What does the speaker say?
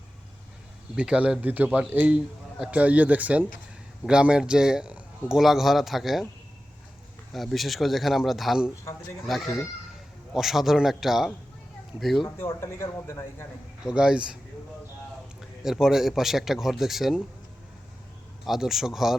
বিকালের দ্বিতীয় পার্ট। এই একটা ইয়ে দেখছেন, গ্রামের যে গোলা ঘরা থাকে, বিশেষ করে যেখানে আমরা ধান রাখি, অসাধারণ একটা ভিউ। অট্টালিকার মধ্যে না, এখানে। তো গাইজ, এরপরে এ পাশে একটা ঘর দেখছেন, আদর্শ ঘর।